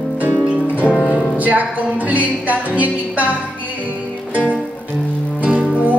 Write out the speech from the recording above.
Ya completa mi equipaje.